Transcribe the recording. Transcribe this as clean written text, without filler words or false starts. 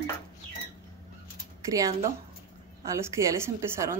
Criando a los que ya les empezaron.